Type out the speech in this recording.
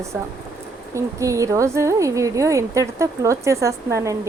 ఇంక ఈరోజు ఈ వీడియో ఇంతటితో క్లోజ్ చేసేస్తున్నానండి.